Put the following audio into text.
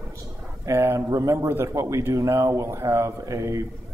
And remember that what we do now will have a